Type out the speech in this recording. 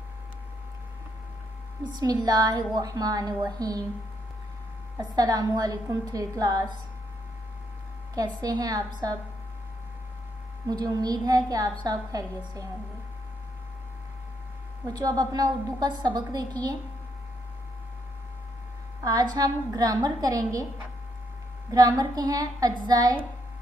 बिस्मिल्लाहिर्रहमानिर्रहीम। अस्सलामुअलैकुम three class, कैसे हैं आप सब? मुझे उम्मीद है कि आप सब खैरियत से होंगे। बच्चों, अब अपना उर्दू का सबक देखिए। आज हम ग्रामर करेंगे। ग्रामर के हैं अज्ज़ाए।